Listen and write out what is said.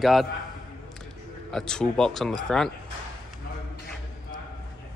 Guard, a toolbox on the front.